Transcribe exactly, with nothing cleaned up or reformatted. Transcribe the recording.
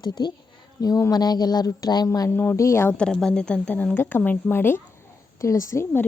ನೀವು ಮನ್ಯಾಗ ಎಲ್ಲರೂ ಟ್ರೈ ಮಾಡಿ ನೋಡಿ ಯಾವ ಥರ ಬಂದೈತಂತ ನನಗೆ ಕಮೆಂಟ್ ಮಾಡಿ ತಿಳಿಸ್ರಿ. ಮರಿ.